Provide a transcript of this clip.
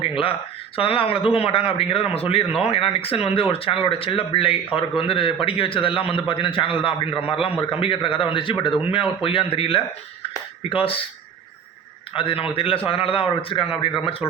ஓகேங்களா? ஸோ அதனால் அவங்கள தூக்க மாட்டாங்க அப்படிங்கிறத நம்ம சொல்லியிருந்தோம். ஏன்னா நிக்சன் வந்து ஒரு சேனலோட செல்ல பிள்ளை, அவருக்கு வந்து படிக்க வச்சதெல்லாம் வந்து பார்த்தீங்கன்னா சேனல் தான் அப்படின்ற மாதிரிலாம் ஒரு கம்பி கட்டுற கதை வந்துச்சு. பட் அது உண்மையாக ஒரு பொய்யான்னு தெரியல, because அது நமக்கு தெரியல. ஸோ அதனால தான் அவரை வச்சிருக்காங்க அப்படின்ற மாதிரி.